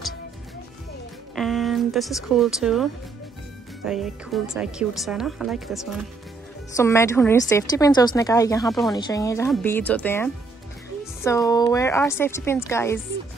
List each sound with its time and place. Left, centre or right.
1.3 s a woman's voice: centre